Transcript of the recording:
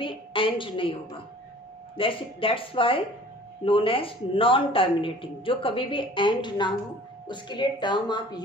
And नहीं होगा। That's why known as non terminating. जो कभी भी एंड ना हो उसके लिए टर्म आप।